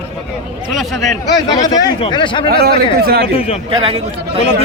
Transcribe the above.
1600 দেন। 1600 দুইজন।